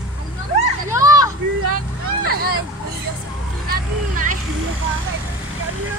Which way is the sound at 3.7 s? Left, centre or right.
Right.